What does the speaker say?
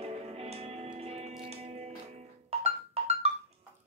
(no speech)